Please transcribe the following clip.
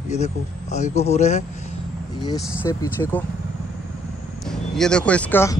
ये देखो आगे को हो रहे हैं, ये इससे पीछे को। ये देखो इसका।